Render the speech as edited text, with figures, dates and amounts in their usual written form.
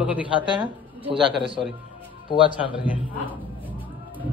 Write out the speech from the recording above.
को दिखाते हैं, पूजा करे, सॉरी पुआ छान रही है।